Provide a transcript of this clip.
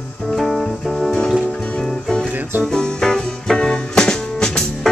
Dance.